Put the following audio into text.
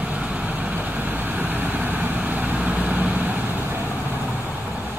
(no speech)